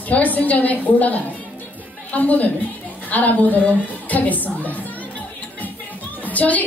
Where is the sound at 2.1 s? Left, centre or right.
Left.